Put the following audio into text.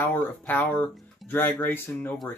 Hour of Power drag racing over at